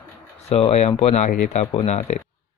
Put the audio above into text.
So ayan po, nakikita po natin.